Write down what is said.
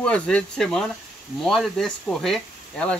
Duas vezes por semana, molha, deixa correr, ela